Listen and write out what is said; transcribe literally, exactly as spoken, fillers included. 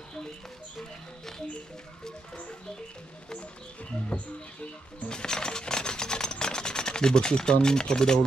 Hmm. Dibersihkan terlebih dahulu.